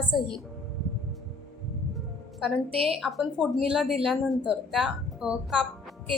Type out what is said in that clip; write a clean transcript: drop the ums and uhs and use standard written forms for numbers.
सहित, कारण ते आपण फोडणीला दिल्यानंतर त्या काप.